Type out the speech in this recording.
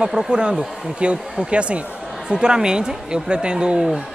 Procurando, porque assim, futuramente eu pretendo